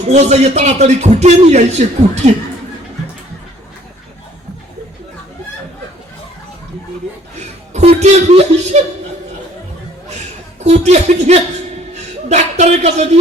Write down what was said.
ও যাইয়ে তাড়াতাড়ি খুঁটিয়ে নিয়ে আইসে, খুঁটিয়ে খুঁটিয়ে নিয়ে আইসে, খুঁটিয়ে নিয়ে ডাক্তারের কাছে।